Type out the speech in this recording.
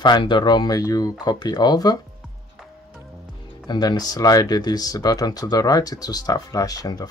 Find the ROM you copy over and then slide this button to the right to start flashing the